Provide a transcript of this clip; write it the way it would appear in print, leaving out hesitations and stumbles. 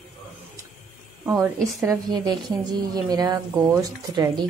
और इस तरफ ये देखें जी, ये मेरा गोश्त रेडी।